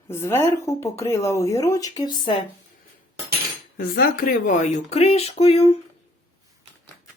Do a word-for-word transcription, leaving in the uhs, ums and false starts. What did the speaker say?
Зверху покрила огірочки, все. Закриваю кришкою.